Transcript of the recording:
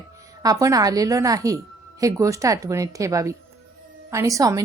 आपण आलेलो नाही हे गोष्ट आठवणीत ठेवावी. आणि स्वामी.